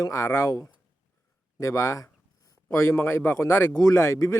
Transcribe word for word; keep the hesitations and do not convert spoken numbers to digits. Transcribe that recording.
Araw. 'Di ba? O yung mga iba, kunwari gulay, bibili.